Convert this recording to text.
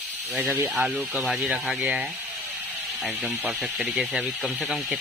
वैसे अभी आलू का भाजी रखा गया है एकदम परफेक्ट तरीके से। अभी कम से कम।